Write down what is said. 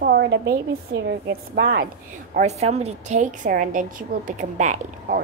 Or the babysitter gets bad, or somebody takes her and then she will become bad. Or